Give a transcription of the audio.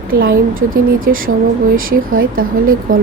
Client যদি নিজের সমবয়সী হয় তাহলে।